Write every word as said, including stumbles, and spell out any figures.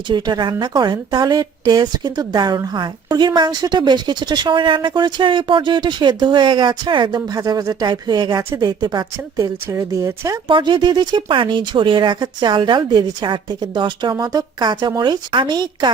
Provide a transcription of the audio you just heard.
খিচুড়িটা রান্না করেন তাহলে টেস্ট কিন্তু দারুণ হয়। মুরগির মাংসটা বেশ কিছুটা সময় রান্না করেছি আর এই পর্যায়ে এটা সেদ্ধ হয়ে গেছে আর একদম ভাজা ভাজা টাইপ হয়ে গেছে, দেখতে পাচ্ছেন তেল ছেড়ে দিয়েছে। পর্যায়ে দিয়ে দিচ্ছি পানি ঝরিয়ে রাখা চাল ডাল, দিয়ে দিচ্ছি আট থেকে দশটার মতো কাঁচামরিচ। আমি।